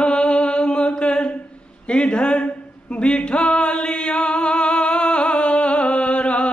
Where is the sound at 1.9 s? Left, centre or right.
Left.